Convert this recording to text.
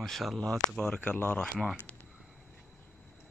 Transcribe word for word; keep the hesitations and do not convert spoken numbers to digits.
ما شاء الله تبارك الله الرحمن.